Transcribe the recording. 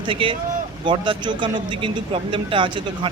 থেকে বর্দার চৌকান অবধি কিন্তু প্রবলেমটা আছে। তো।